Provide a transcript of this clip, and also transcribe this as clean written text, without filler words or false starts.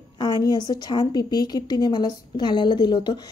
आणि असं छान PPE kit तिने मला घालायला दिलं होतं.